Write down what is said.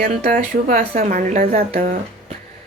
अत्यंत शुभ असं मानलं जातं.